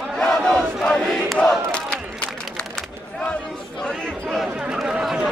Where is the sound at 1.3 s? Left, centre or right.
Left.